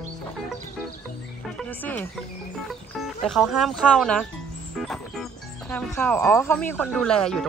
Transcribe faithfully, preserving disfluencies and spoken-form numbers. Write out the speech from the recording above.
ดูสิ แต่เขาห้ามเข้านะ ห้ามเข้า อ๋อเขามีคนดูแลอยู่ตรง